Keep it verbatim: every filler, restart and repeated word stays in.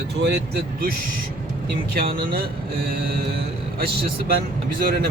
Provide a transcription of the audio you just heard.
Tuvaletle duş imkanını e, açıkçası ben biz öğrenemedik.